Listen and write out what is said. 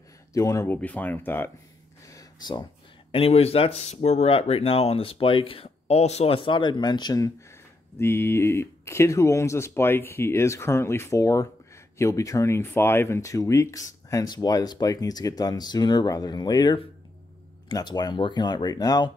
The owner will be fine with that. So anyways, that's where we're at right now on this bike. Also, I thought I'd mention the kid who owns this bike, he is currently 4. He'll be turning 5 in 2 weeks, hence why this bike needs to get done sooner rather than later. That's why I'm working on it right now.